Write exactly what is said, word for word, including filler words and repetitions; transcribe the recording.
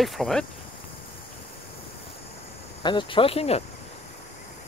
From it, and it's tracking it.